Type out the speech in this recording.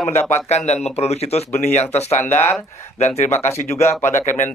Mendapatkan dan memproduksi terus benih yang terstandar, dan terima kasih juga pada Kemen.